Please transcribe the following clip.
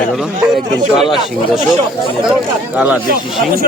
একদম কালা শিং দর্শক, কালা দেশি শিং।